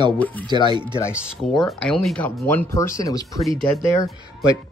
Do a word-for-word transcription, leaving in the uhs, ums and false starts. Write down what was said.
Did I did I score? I only got one person. It was pretty dead there, but